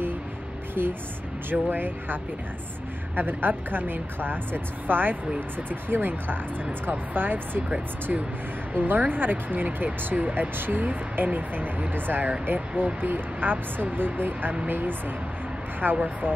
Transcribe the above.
Peace, joy, happiness. I have an upcoming class. It's 5 weeks. It's a healing class, and it's called 5 Secrets to Learn How to Communicate to Achieve Anything That You Desire. It will be absolutely amazing, powerful.